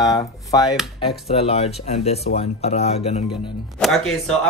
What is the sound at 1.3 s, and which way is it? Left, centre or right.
Speech, left.